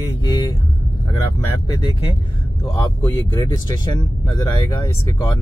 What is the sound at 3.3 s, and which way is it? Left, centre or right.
Speech, centre.